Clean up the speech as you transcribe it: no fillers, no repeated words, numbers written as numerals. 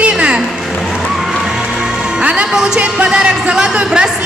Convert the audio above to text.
Ирина. Она получает подарок «Золотой браслет».